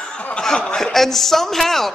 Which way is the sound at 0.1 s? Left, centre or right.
Left.